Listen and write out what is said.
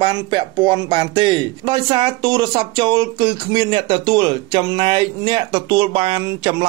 ័នពាក់ព័ន្ធបានទេ ដោយសារទូរស័ព្ទចូលគឺគ្មានអ្នកទទួល ចំណែកអ្នកទទួលបានចម្លើយ។